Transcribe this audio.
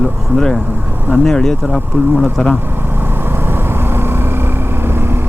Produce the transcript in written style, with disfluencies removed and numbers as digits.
ಅಂದರೆ ನನ್ನೇ ಎಳೆಯೋ ಥರ, ಪುಲ್ ಮಾಡೋ ಥರ.